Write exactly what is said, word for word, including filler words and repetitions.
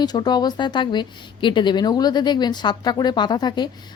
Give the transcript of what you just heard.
ছোট অবস্থায় থাকবে কেটে দেবেন। ওগুলোতে দেখবেন সাতটা করে পাতা থাকে।